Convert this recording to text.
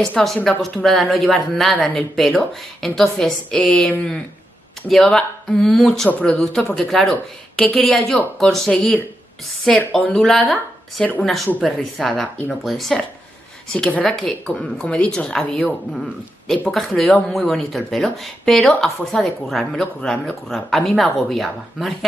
He estado siempre acostumbrada a no llevar nada en el pelo, entonces llevaba mucho producto porque claro, ¿qué quería yo? Conseguir ser ondulada, ser una super rizada, y no puede ser. Sí que es verdad que, como he dicho, había épocas que lo llevaba muy bonito el pelo, pero a fuerza de currármelo, currármelo, currármelo, a mí me agobiaba, ¿vale?